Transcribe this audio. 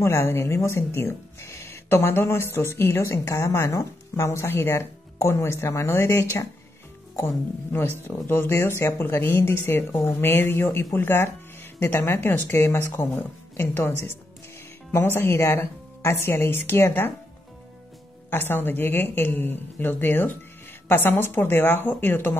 Lado, en el mismo sentido. Tomando nuestros hilos en cada mano, vamos a girar con nuestra mano derecha, con nuestros dos dedos, sea pulgar índice o medio y pulgar, de tal manera que nos quede más cómodo. Entonces, vamos a girar hacia la izquierda hasta donde lleguen los dedos, pasamos por debajo y lo tomamos.